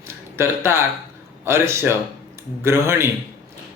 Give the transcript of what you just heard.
तर ताक अर्श, ग्रहणी.